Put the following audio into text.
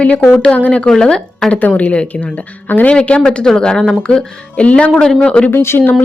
വലിയ കോട്ട് അങ്ങനെയൊക്കെ ഉള്ളത് അടുത്ത മുറിയിൽ വെക്കുന്നുണ്ട്. അങ്ങനെ വെക്കാൻ പറ്റത്തുള്ളൂ. കാരണം നമുക്ക് എല്ലാം കൂടെ ഒരുമിച്ച് നമ്മൾ